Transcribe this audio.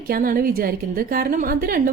വെക്കാന്നാണ് വിചാരിക്കുന്നത്. കാരണം അത് രണ്ടും